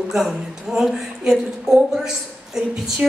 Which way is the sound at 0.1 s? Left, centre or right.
Centre.